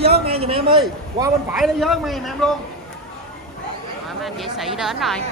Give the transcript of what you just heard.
Vớ mai giùm em đi, qua bên phải lấy vớ mai giùm em luôn. Rồi mấy anh vệ sĩ đến rồi.